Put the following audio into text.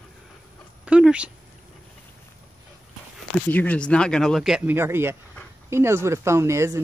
Cooners. You're just not going to look at me, are you? He knows what a phone is and